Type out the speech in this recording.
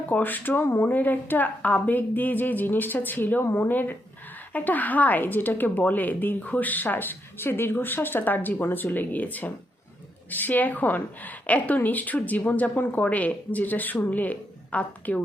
কষ্ট, মনের একটা আবেগ দিয়ে যে জিনিসটা ছিল, মনের একটা হাই যেটাকে বলে দীর্ঘশ্বাস, সে দীর্ঘশ্বাসটা তার জীবনে চলে গিয়েছে। সে এখন এত নিষ্ঠুর জীবনযাপন করে যেটা শুনলে আঁতকে।